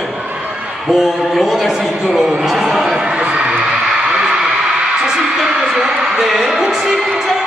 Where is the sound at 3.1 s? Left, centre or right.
Right.